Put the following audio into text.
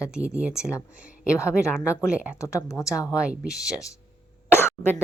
দিয়ে দিয়েছিলাম। এভাবে রান্না করলে এতটা মজা হয়, বিশ্বাস করবেন।